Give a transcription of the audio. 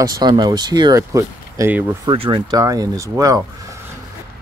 Last time I was here, I put a refrigerant dye in as well.